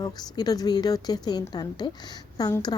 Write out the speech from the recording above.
ఈరోజు వీడియో వచ్చేసి ఏంటంటే సంక్రాంతి.